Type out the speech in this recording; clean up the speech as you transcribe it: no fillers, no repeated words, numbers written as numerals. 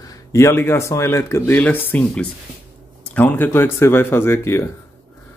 E a ligação elétrica dele é simples. A única coisa que você vai fazer aqui, ó.